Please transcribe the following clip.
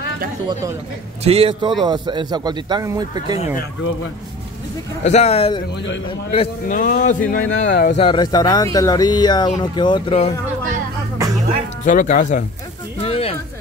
Ya estuvo todo. Sí, es todo. El Zacualtipán es muy pequeño. O sea, no, si no hay nada. O sea, restaurante en la orilla, uno que otro. Solo casa. Muy bien.